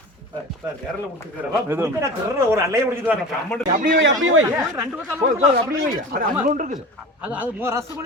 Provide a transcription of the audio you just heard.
ஒரு அல்லைய முடிச்சிட்டு வாங்க. அப்படியே வை, அப்படியே வை. போதும், போதும், அப்படியே வை. அது அங்க ஒன்று இருக்குது. அது ரசம்.